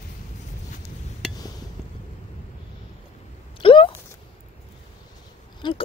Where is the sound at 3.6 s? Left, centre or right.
Left.